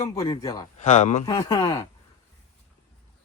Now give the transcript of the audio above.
Company त्याला. हा मग.